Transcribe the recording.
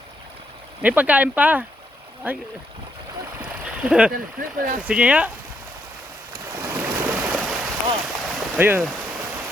May pagkain pa. Ay. Sige nga. Ayun.